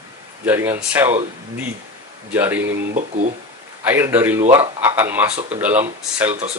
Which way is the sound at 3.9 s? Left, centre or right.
Centre.